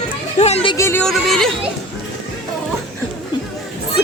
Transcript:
Ben de geliyorum Elif.